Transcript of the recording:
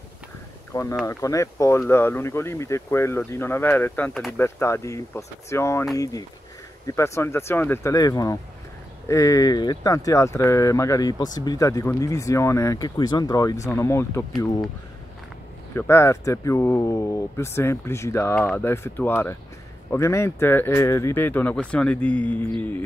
Con Apple l'unico limite è quello di non avere tanta libertà di impostazioni, di personalizzazione del telefono e tante altre magari possibilità di condivisione che qui su Android sono molto più aperte, più semplici da effettuare. Ovviamente, ripeto, è una questione di